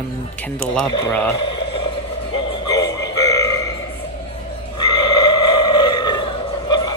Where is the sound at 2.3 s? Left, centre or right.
Centre.